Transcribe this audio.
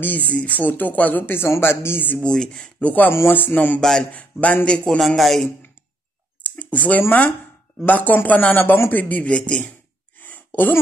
Bizi photo ko azopesa yango babizi boye lokola mwasi na mobali. Bandeko na ngai, vraiment bakomprendre na bango mpe Bible te.